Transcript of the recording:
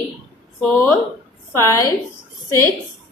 4, 5, 6.